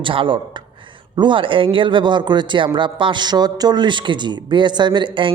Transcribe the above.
ঝালট। লোহার অ্যাঙ্গেল ব্যবহার করেছি আমরা 540 কেজি। বিএসআরএমের।